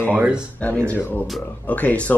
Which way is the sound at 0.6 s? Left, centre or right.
Centre.